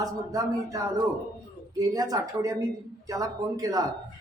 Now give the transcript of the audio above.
आज मुद्दा मी इथं आलो. गेल्याच आठवड्यात मी त्याला फोन केला.